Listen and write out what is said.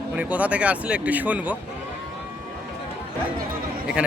উনি কোথা থেকে আসছিল একটু শুনবো। এখানে।